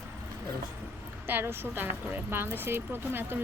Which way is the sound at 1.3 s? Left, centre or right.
Right.